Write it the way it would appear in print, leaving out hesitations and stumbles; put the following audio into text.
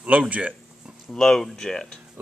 LoJet. LoJet.